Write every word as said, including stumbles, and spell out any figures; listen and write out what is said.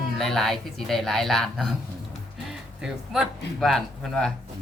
หลายๆคือสิได้หลายล้านเนาะ ถือหมดบ้านเพิ่นว่า